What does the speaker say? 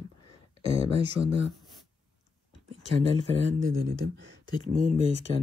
Ben şu anda kernel falan da denedim. Tek Moonbase kernel.